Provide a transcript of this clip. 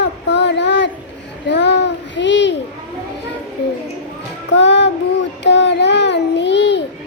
પરત રહી. કબૂતરની.